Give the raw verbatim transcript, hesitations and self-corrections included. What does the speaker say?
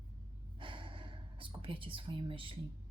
Skupiajcie swoje myśli.